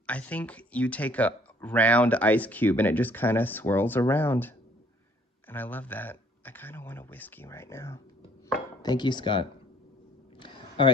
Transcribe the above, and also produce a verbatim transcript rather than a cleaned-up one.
I think you take a round ice cube and it just kinda swirls around. And I love that. I kinda want a whiskey right now. Thank you, Scott. All right.